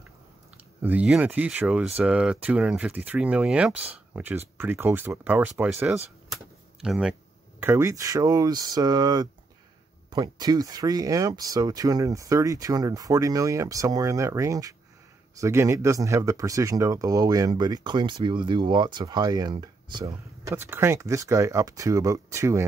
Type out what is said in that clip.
The Unity shows 253 milliamps, which is pretty close to what the power supply says. And the Kaiweets shows 0.23 amps, so 230, 240 milliamps, somewhere in that range. So again, it doesn't have the precision down at the low end, but it claims to be able to do lots of high end. So let's crank this guy up to about 2